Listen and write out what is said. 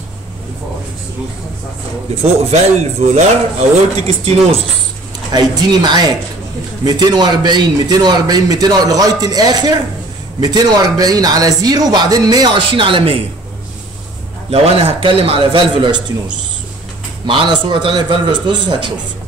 لفوق valvular aortic stenosis هيديني معاك 240 240 240 لغاية الآخر، 240 على 0 وبعدين 120 على 100. لو أنا هتكلم على valvular stenosis، معانا صوره ثانية valvular stenosis هتشوفها.